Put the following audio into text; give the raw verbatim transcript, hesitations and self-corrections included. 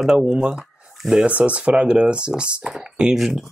uma dessas fragrâncias.